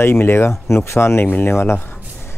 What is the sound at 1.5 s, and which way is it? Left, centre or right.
Speech, left.